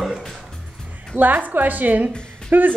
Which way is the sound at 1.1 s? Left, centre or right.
Right.